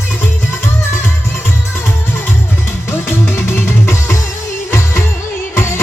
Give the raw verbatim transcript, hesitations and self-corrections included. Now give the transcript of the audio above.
ও তুমি বিনা নাই নাই।